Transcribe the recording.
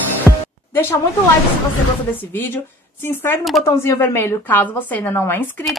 Deixa muito like se você gostou desse vídeo. Se inscreve no botãozinho vermelho caso você ainda não é inscrito.